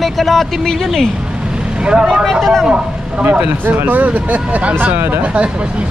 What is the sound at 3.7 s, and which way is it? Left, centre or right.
Speech, right.